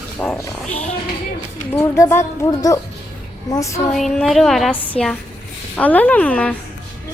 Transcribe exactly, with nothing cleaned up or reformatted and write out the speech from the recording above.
Var. Burada bak, burada masa oyunları var Asya. Alalım mı?